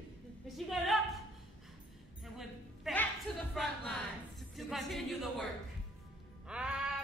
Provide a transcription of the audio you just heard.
And she got up and went back to the front lines to continue the work.